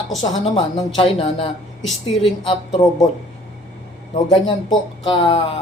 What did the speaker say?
Akusahan naman ng China na stirring up trouble. No, ganyan po ka.